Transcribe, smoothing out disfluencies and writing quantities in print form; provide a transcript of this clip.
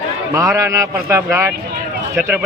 Maharana Pratap Ghat, Chhatrapati.